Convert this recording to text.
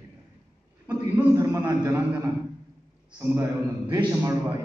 ಮತ್ತು ಇನ್ನೊಂದು ಧರ್ಮನ, ಜನಾಂಗನ, ಸಮುದಾಯವನ್ನು ದ್ವೇಷ ಮಾಡುವ.